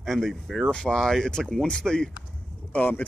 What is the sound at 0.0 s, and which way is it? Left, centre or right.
Speech, centre.